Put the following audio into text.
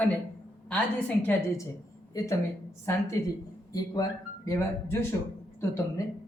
અને આ જે સંખ્યા જે છે એ તમે શાંતિથી એકવાર બે વાર જોશો તો તમને.